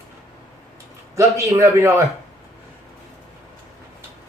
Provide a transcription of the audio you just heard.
เกือบอิ่มแล้วพี่น้องเอ้ย